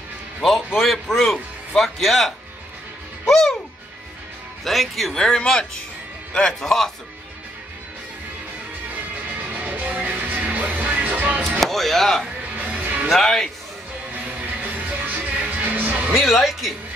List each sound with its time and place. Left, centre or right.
0.4 s a man's voice: centre
4.6 s a man's voice: centre
9.4 s music: right
11.6 s speech: centre
12.5 s music: right
13.1 s speech: centre
14.2 s music: right
16.3 s a man's voice: centre